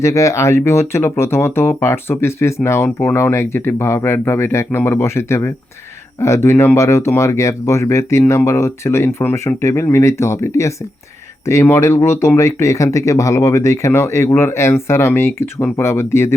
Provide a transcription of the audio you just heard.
জায়গায় আসবে হচ্ছিল প্রথমত parts of speech, noun, pronoun, adjective, verb, adverb, এটা 1 নম্বর বসাইতে হবে। 2 নম্বরেও তোমার গ্যাপস বসবে। 3 নম্বরে হচ্ছিল ইনফরমেশন টেবিল মিলাইতে হবে, ঠিক আছে? তো এই মডেলগুলো তোমরা একটু এখান থেকে ভালোভাবে দেখে নাও। এগুলোর অ্যান্সার আমি কিছুক্ষণ পর আবার দিয়ে দিব।